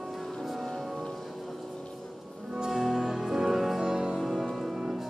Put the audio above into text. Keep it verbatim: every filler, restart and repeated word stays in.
(no speech)